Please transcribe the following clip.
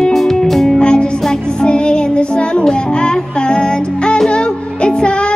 I just like to stay in the sun where I find. I know it's hard.